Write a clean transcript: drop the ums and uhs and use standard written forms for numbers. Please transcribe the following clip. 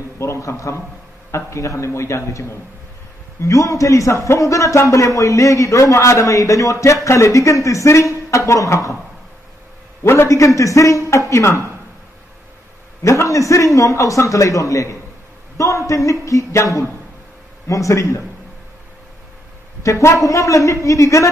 Boroom xam-xam ak ki nga xam ne mooy jàng ci moom. Njuumte li sax fa mu gën a tàmbalee mooy léegi doomu aadama yi dañoo teqale diggante sëriñ ak boroom xam-xam, wala diggante sëriñ ak imam. Nga xam ne sëriñ moom aw sant lay doon léegi, doonte nit ki jàngul moom sëriñ la, te kooku moom la nit ñi di gën a.